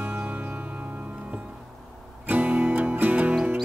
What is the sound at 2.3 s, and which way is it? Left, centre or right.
Music, right.